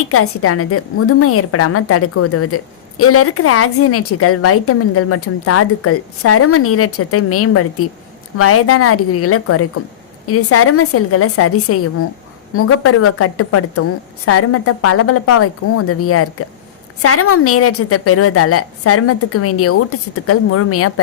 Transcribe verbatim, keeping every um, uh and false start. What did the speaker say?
ஆசிட்டானது முதுமை ஏற்படாமல் தடுக்க உதவுது. இதில் இருக்கிற ஆக்சிஜனேற்றிகள், வைட்டமின்கள் மற்றும் தாதுக்கள் சரும நீரேற்றத்தை மேம்படுத்தி வயதான அறிகுறிகளை குறைக்கும். இது சரும செல்களை சரி செய்யவும், முகப்பருவை கட்டுப்படுத்தவும், சருமத்தை பளபளப்பாக வைக்கவும் உதவியாக இருக்கு. சருமம் நீரேற்றத்தை பெறுவதால சருமத்துக்கு வேண்டிய ஊட்டச்சத்துக்கள் முழுமையாக.